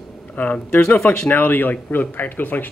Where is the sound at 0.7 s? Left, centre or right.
Left.